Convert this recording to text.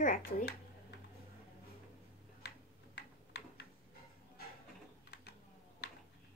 Correctly.